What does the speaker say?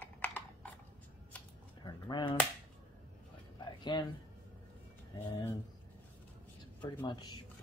Turn it around, plug it back in, and it's pretty much